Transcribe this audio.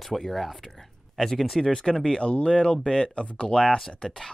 what you're after. As you can see, there's going to be a little bit of glass at the top.